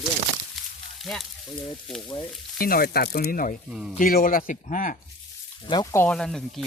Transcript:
เนี่ย เขาจะไปปลูกไว้ นี่หน่อยตัดตรงนี้หน่อย กิโลละ15แล้วกอละ1 กิ